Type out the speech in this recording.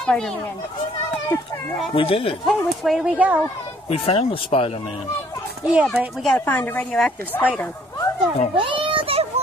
Spider-Man. We did. Hey, which way do we go? We found the Spider-Man. Yeah, but we gotta find the radioactive spider. Oh.